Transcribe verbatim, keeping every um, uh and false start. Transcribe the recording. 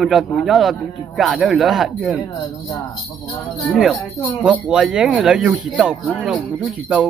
Cho tụi nhỏ là tụi chỉ cả đó lỡ hạt tiền. Nhiều,我我赢了又是到苦了，我都是到。